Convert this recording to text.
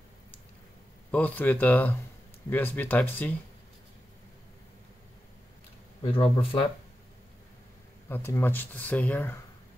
Both with a USB Type-C with rubber flap. Nothing much to say here.